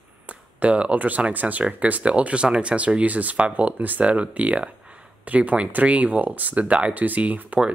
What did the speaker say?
the ultrasonic sensor, because the ultrasonic sensor uses 5 volt instead of the 3.3 volts that the I2C port